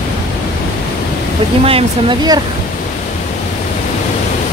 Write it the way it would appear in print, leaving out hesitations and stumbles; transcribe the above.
Поднимаемся наверх.